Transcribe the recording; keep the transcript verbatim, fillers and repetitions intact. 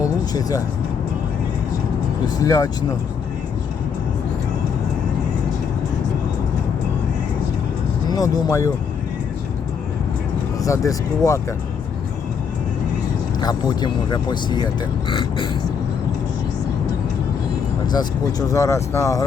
Получиться. Щось лячно. Ну, думаю, задискувати, а потім уже посіяти. Заскочу зараз на.